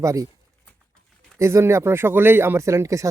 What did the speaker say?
পারি। এই জন্য আপনারা সকলেই আমার চ্যানেলটিকে।